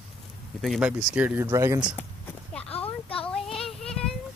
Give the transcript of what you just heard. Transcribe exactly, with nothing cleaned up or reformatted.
You think he might be scared of your dragons? Yeah, I want to go in.